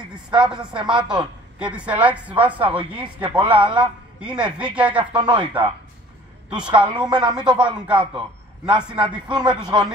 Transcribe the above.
Της Τράπεζας Αιμάτων και της ελάχιστης βάσης αγωγής και πολλά άλλα είναι δίκαια και αυτονόητα. Τους καλούμε να μην το βάλουν κάτω, να συναντηθούν με τους γονείς.